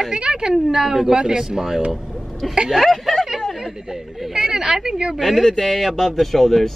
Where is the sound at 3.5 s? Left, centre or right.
Centre.